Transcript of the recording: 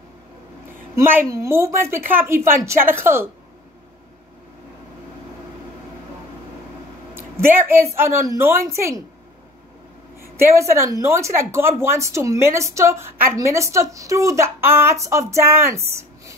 My movements become evangelical. There is an anointing. There is an anointing that God wants to administer through the arts of dance.